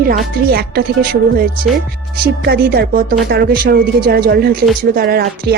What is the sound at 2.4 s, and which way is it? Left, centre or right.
Speech, right.